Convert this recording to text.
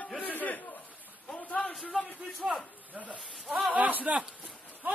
Komutanım şurada bir piç var. Nerede? Karşıda.